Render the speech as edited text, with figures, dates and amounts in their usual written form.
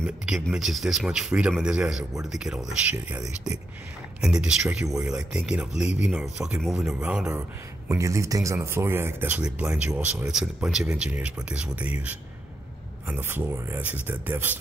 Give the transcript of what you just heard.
Give midgets this much freedom and this. I said, where did they get all this shit? Yeah, they distract you where you're like thinking of leaving or fucking moving around, or when you leave things on the floor, yeah, that's where they blind you also. It's a bunch of engineers, but this is what they use on the floor. Yeah, this is the deaf stuff.